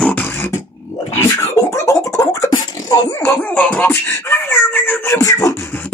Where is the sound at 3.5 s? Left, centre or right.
Centre.